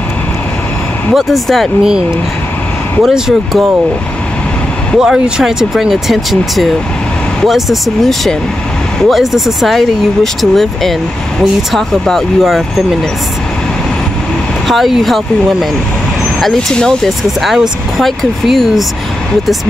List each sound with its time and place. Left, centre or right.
1.1 s speech: centre
1.8 s speech: centre
4.9 s speech: centre
14.7 s speech: centre
16.3 s speech: centre